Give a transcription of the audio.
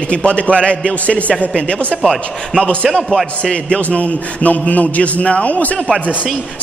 Quem pode declarar é Deus. Se ele se arrepender, você pode. Mas você não pode. Se Deus não diz não, você não pode dizer sim.